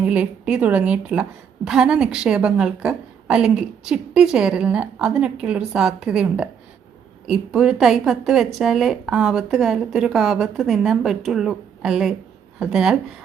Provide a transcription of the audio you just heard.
FD തുടങ്ങിയിട്ടുള്ള ധനനിക്ഷേപങ്ങൾക്ക് അല്ലെങ്കിൽ ചിട്ടി ചേരലിന് അതിനൊക്കെയുള്ളൊരു സാധ്യതയുണ്ട്. ഇപ്പോൾ ഒരു തൈ 10 വെച്ചാലേ ആപത്ത് കാലത്തൊരു കാപത്ത് തിന്നാൻ പറ്റുള്ളൂ അല്ലേ? അതിനാൽ.